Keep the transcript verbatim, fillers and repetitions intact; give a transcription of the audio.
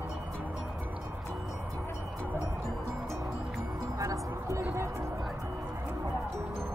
War das gut?